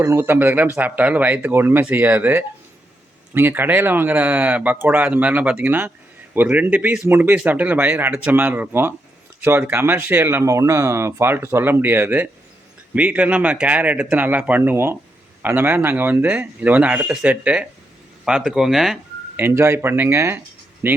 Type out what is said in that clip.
ஒரு 150 கிராம் சாப்பிட்டாலும் வயிற்றுக்கு ஒன்றுமே செய்யாது. நீங்கள் கடையில் வாங்குகிற பக்கோடா அது மாதிரிலாம் பார்த்தீங்கன்னா ஒரு 2 பீஸ் 3 பீஸ் சாப்பிட்டாலும் வயிறு அடைச்ச மாதிரி இருக்கும். ஸோ அது கமர்ஷியல், நம்ம ஒன்றும் ஃபால்ட்டு சொல்ல முடியாது. வீட்டில் நம்ம கேர் எடுத்து நல்லா பண்ணுவோம். அந்த மாதிரி நாங்கள் வந்து இது வந்து அடுத்த செட்டு பார்த்துக்கோங்க, என்ஜாய் பண்ணுங்கள்.